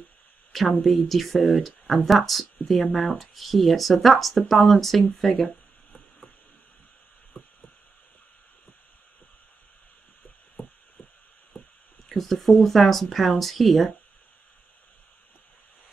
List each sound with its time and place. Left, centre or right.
0.5 s speech: centre
7.3 s a sound: left
12.1 s speech: centre